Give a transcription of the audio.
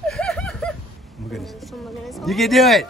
Oh my goodness. Oh my goodness. You can do it.